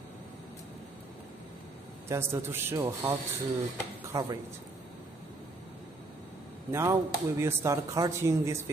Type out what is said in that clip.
Just to show how to cover it. Now we will start cutting this.